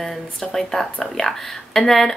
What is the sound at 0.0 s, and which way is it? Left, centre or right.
Speech, centre.